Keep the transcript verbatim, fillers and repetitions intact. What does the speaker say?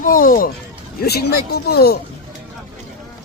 Kubo. Using my kubo.